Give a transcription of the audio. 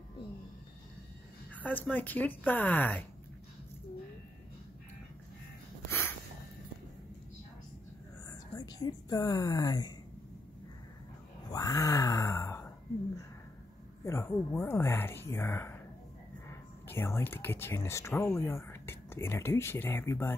How's my cutie pie? How's my cutie pie? Wow. Got a whole world out here. Can't wait to get you in the stroller to introduce you to everybody.